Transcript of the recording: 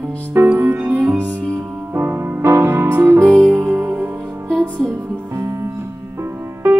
Though it may seem to me that's everything.